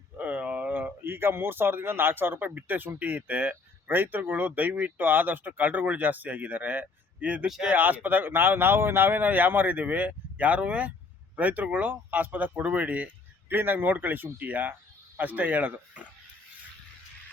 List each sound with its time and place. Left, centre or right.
0.2 s speech: right
7.4 s speech: centre
7.7 s speech: right